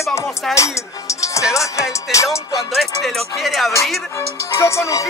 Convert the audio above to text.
Vamos a ir. Se baja el telón cuando este lo quiere abrir. Yo con un